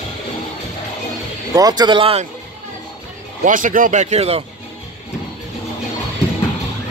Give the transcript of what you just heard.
Go up to the line. Watch the girl back here, though.